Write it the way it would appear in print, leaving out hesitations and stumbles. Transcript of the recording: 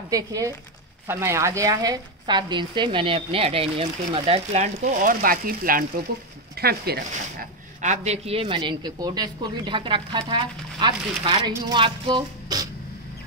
देखिए समय आ गया है। 7 दिन से मैंने अपने एडेनियम के मदर प्लांट को और बाकी प्लांटों को ढक के रखा था। आप देखिए मैंने इनके कोडेस को भी ढक रखा था। आप दिखा रही हूँ आपको।